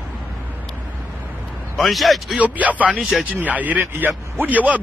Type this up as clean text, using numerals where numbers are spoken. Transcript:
Ɔnhyɛ obi afa ne hyɛ akyi ne ayere yɛ wodeɛ.